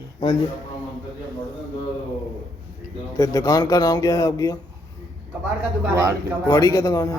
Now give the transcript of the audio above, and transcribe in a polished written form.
हाँ जी। तो दुकान का नाम क्या है आपकी? कबाड़ का दुकान है। कबाड़ी का दुकान है।